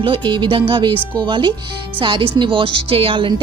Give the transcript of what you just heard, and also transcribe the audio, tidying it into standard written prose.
ఏ విధంగా వేసుకోవాలి, శారీస్ని వాష్ చేయాలంటే.